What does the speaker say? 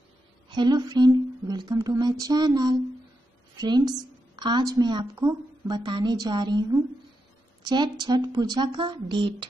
Hello friend, welcome to my channel. Friends, आज मैं आपको बताने जा रही हूँ चैत छठ पूजा का डेट।